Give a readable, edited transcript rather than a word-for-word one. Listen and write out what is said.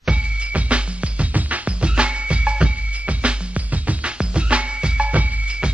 (no speech)